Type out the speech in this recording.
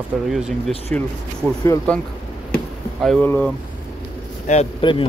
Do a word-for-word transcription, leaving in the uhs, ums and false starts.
After using this fuel, full fuel tank, I will um, add premium.